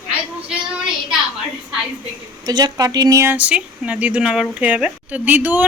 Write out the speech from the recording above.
তো যাক, কাটিয়ে নিয়ে আসি, না দিদুন আবার উঠে যাবে। তো দিদুন।